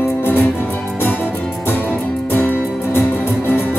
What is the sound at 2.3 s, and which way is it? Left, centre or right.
Music, left.